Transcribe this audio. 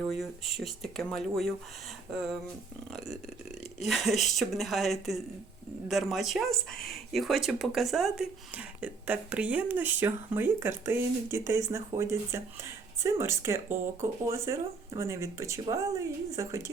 Щось таке малюю, щоб не гаяти дарма час. І хочу показати, так приємно, що мої картини в дітей знаходяться. Це морське око, озеро. Вони відпочивали і захотіли.